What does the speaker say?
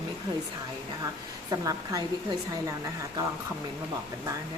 ไม่เคยใช้นะคะสำหรับใครที่เคยใช้แล้วนะคะ ก็ลองคอมเมนต์มาบอกกันบ้างนะ